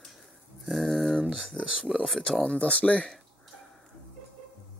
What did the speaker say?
And this will fit on thusly.